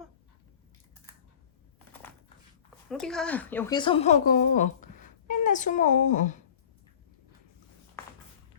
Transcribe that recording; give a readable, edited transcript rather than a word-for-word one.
어디가? 여기서 먹어. 맨날 숨어.